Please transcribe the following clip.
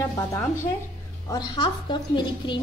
बादाम है और हाफ कप मेरी क्रीम।